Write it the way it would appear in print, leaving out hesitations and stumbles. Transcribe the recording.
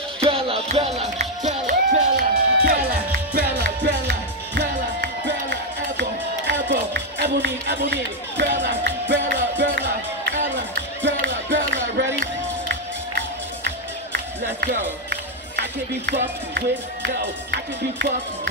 Bella, Bella, Bella, Bella, Bella, Bella, Bella, Bella, Bella, Ebo, Ebo, Ebony, Ebony, Bella, Bella, Bella, Ella, Bella, Bella. Ready? Let's go. I can be fucked with, no, I can be fucked.